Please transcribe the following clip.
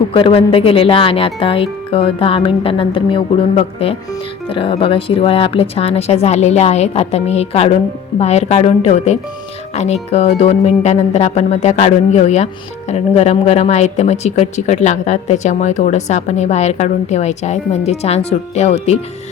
Cooker बंद केलेला आणि आता एक 10 मिनटानंतर मी उघडून बघते. तर बघा, शिरवाळ्या आपल्या छान अशा झालेल्या आहेत. आता मी हे बाहेर काढून ठेवते आणि एक 2 मिनटानंतर आपण मग त्या काढून घेऊया, कारण गरम गरम आहेत ते मग चिकट चिकट लागतात. त्याच्यामुळे थोडंसं आपण हे बाहेर काढून ठेवायचे आहेत, म्हणजे छान सुट्ट्या होतील.